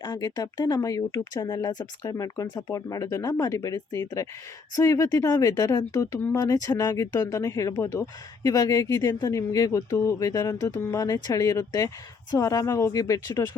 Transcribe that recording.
ಹಾಗೆ ತಪ್ಪದೆ ನಮ್ಮ ಯೂಟ್ಯೂಬ್ ಚಾನಲ್ನ ಸಬ್ಸ್ಕ್ರೈಬ್ ಮಾಡ್ಕೊಂಡು ಸಪೋರ್ಟ್ ಮಾಡೋದನ್ನು ಮರಿಬೇಡಿ ಸ್ನೇಹಿತರೆ. ಸೊ ಇವತ್ತಿನ ವೆದರ್ ಅಂತೂ ತುಂಬಾ ಚೆನ್ನಾಗಿತ್ತು ಅಂತಲೇ ಹೇಳ್ಬೋದು. ಇವಾಗ ಹೇಗಿದೆ ಅಂತ ನಿಮಗೆ ಗೊತ್ತು, ವೆದರ್ ಅಂತೂ ತುಂಬಾ ಚಳಿ ಇರುತ್ತೆ. ಸೊ ಆರಾಮಾಗಿ ಹೋಗಿ ಬೆಡ್ಶೀಟ್.